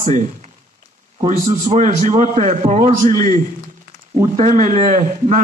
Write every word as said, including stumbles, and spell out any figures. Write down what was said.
Koji su svoje živote položili u temelje.